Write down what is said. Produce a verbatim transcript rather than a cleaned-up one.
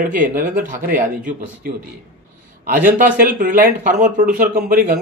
Bedke, Narendra Thackeray आदींची उपस्थिती होती. Ajanta Self Reliant Farmer Producer Company.